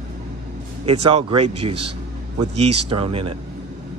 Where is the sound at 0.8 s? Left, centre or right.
Right.